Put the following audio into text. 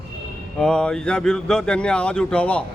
हिच्या विरुद्ध त्यांनी आवाज उठवावा.